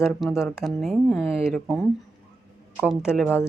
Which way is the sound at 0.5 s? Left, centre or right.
Centre.